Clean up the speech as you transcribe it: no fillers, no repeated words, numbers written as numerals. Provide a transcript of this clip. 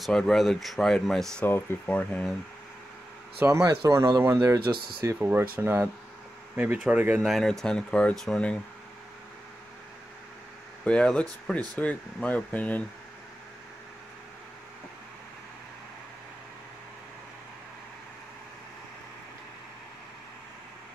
So I'd rather try it myself beforehand. So I might throw another one there just to see if it works or not. Maybe try to get 9 or 10 cards running. But yeah, it looks pretty sweet in my opinion.